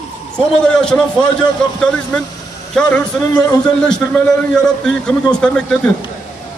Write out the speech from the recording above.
Soma'da yaşanan facia kapitalizmin kar hırsının ve özelleştirmelerin yarattığı yıkımı göstermektedir.